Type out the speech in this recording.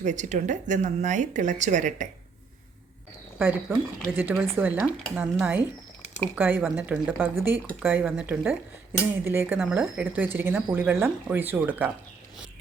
വെച്ചിട്ടുണ്ട്. ഇത് നന്നായി തിളച്ച് വരട്ടെ. പരിപ്പും വെജിറ്റബിൾസും എല്ലാം നന്നായി കുക്കായി വന്നിട്ടുണ്ട്. പകുതി കുക്കായി വന്നിട്ടുണ്ട്. ഇതിലേക്ക് നമ്മൾ എടുത്തു വെച്ചിരിക്കുന്ന പുളിവെള്ളം ഒഴിച്ചു കൊടുക്കാം.